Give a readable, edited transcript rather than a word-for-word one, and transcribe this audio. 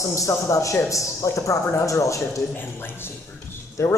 Some stuff about ships, like the proper nouns are all shifted. And lightsabers. There were